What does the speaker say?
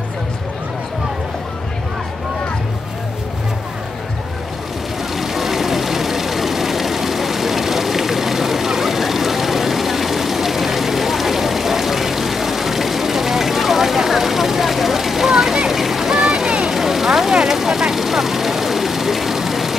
Oh yeah, let's go back to Mum.